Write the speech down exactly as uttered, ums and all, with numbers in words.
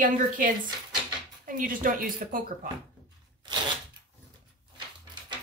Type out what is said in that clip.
Younger kids, and you just don't use the poker pot.